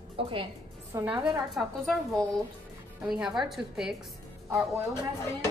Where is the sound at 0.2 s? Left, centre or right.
Right.